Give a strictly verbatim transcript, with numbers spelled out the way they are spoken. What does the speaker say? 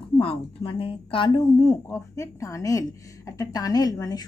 Mouth মানে কালো মুখ, of A tunnel, একটা টানেল মানে।